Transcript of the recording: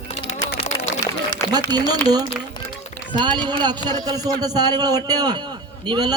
ಮತ್ ಇನ್ನೊಂದು, ಸಾಲಿಗಳು ಅಕ್ಷರ ಕಲಿಸುವಂತ ಸಾಲಿಗಳು ಹೊಟ್ಟೆವ ನೀವೆಲ್ಲ.